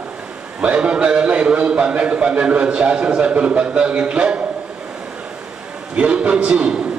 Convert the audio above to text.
మహబూబ్ నగర్ లో ఈరోజు 12 మంది శాసనసభ్యులు 14 ఇంట్లో గెలిపించి.